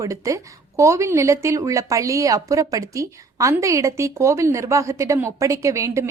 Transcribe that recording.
கொடுத்து கோவில் நிலத்தில் உள்ள பள்ளியை அப்புறப்படுத்தி அந்த இடத்தை கோவில் நிர்வாகத்திடம் ஒப்படைக்க வேண்டும்.